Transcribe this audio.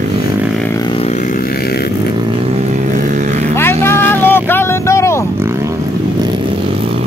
Final Local Enduro.